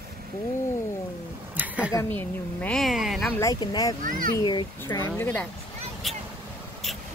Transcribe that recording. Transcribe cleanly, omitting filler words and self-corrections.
Ooh, I got me a new man. I'm liking that beard trim. Look at that.